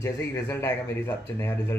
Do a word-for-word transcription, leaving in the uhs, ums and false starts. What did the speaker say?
जैसे ही रिजल्ट आएगा मेरे हिसाब से नया रिजल्ट।